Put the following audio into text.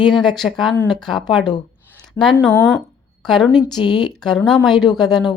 దీనరక్షక, నన్ను కాపాడు, నన్ను కరుణించి కరుణామయుడు కదా నువ్వు.